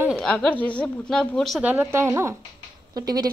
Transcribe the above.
अगर जैसे भूत से डर लगता है ना तो टीवी।